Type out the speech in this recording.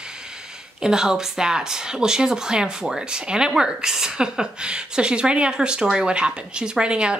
In the hopes that, well, she has a plan for it, and it works. So she's writing out her story, what happened. She's writing out